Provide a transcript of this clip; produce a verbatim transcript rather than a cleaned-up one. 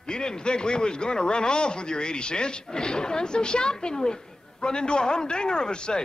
You didn't think we was going to run off with your eighty cents? Done some shopping with it. Run into a humdinger of a safe.